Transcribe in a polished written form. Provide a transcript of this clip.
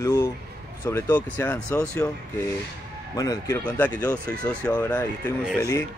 Club, sobre todo que se hagan socios, que bueno, les quiero contar que yo soy socio ahora y estoy muy feliz.